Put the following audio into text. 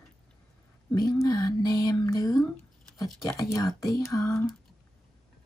Miếng nem nướng và chả giò tí hon.